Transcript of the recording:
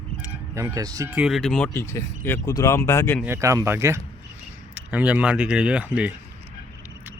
કેમ કે સિક્યુરિટી મોટી છે. એક કૂતરો આમ ભાગે ને એક આમ ભાગે. એમ જેમ મારી દીકરી જો બે.